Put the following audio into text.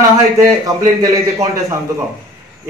आहाय ते कंप्लेन केले ते कोण ते सांगता तुका.